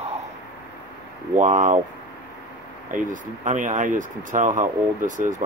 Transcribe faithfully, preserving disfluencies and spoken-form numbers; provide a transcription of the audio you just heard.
Wow. I just, I mean, I just can tell how old this is by